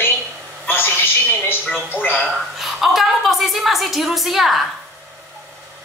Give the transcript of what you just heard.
Masih di sini, Miss, belum pulang. Oh, kamu posisi masih di Rusia?